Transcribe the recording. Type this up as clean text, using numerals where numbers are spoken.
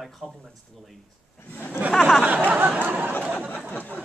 My compliments to the ladies.